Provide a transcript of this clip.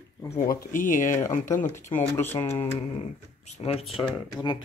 Вот, и антенна таким образом становится внутри.